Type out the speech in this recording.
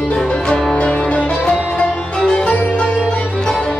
(no speech)